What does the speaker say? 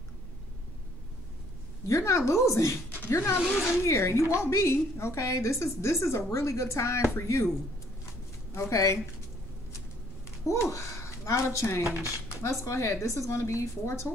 You're not losing. You're not losing here, and you won't be, okay? This is a really good time for you, okay? Whew, a lot of change. Let's go ahead. This is going to be for Taurus.